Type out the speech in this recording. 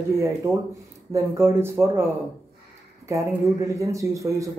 I told. Then curd is for carrying due diligence, used for use of.